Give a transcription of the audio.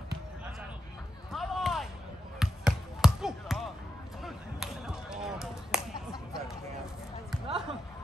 High line.